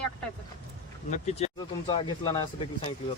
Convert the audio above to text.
एकट्याचा. नक्कीच याचा तुमचा घेतला नाही असं देखील सांगितलं जातं.